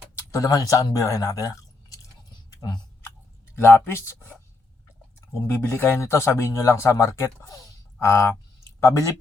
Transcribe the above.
Ito naman yung saan birahin natin. Lapis. Kung bibili kayo nito, sabihin nyo lang sa market. Pabili.